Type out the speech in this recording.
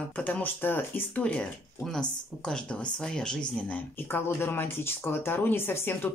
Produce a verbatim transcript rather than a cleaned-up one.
Потому что история у нас у каждого своя жизненная. И колода романтического таро не совсем тут.